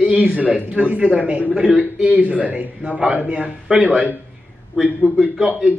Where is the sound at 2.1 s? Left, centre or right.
Right.